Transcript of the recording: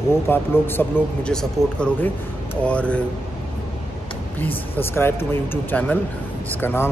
Hope आप लोग सब लोग मुझे सपोर्ट करोगे और please subscribe to my YouTube channel, जिसका नाम।